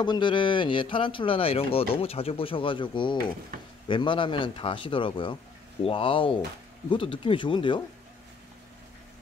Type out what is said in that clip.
분들은 이제 타란툴라나 이런 거 너무 자주 보셔가지고 웬만하면 다 아시더라고요. 와우, 이것도 느낌이 좋은데요?